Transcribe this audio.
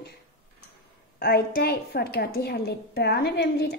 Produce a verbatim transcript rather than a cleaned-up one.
Og i dag, for at gøre det her lidt børnevenligt.